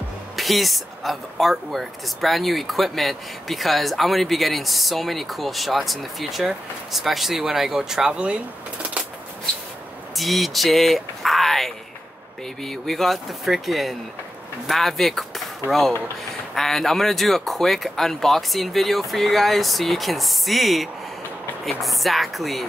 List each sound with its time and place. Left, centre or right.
0.4 s speech: centre
8.1 s speech: right
10.1 s speech: centre
16.5 s speech: centre